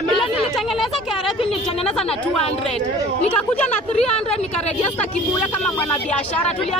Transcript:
Ile nilitengeneza KRA PIN nilitengeneza na 200. Nikakuja na 300 nikaregister Kibuye kama mwanabiashara.